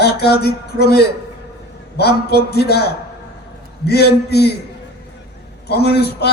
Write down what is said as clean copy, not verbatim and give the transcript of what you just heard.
একাদিক্রমে বামপন্থীরা, BNP, communist.